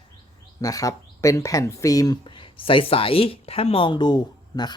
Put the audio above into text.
นะครับ เป็นแผ่นฟิล์มใส ๆ ถ้ามองดูนะ